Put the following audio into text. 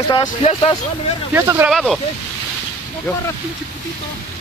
Estás, ya estás grabado. No corras, pinche putito.